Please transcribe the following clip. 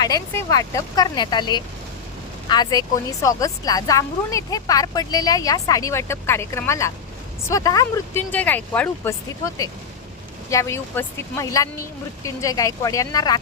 साड्यांचे वाटप करण्यात आले. आज 19 ऑगस्टला जांभरुण येथे पार पडलेल्या या साडी वाटप कार्यक्रमाला स्वतः मृत्युंजय गायकवाड उपस्थित होते. यावेळी उपस्थित महिलांनी मृत्युंजय गायकवाड यांना.